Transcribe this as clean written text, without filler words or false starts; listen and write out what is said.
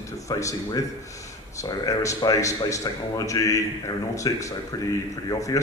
Interfacing with. So aerospace, space technology, aeronautics, so pretty obvious.